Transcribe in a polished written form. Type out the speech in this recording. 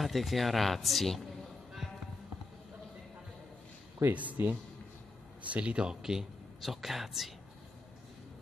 Guardate che arazzi. Questi, se li tocchi, so cazzi.